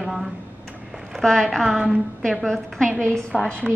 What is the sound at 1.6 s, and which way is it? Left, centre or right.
Speech, centre.